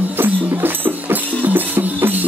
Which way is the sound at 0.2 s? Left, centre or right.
Right.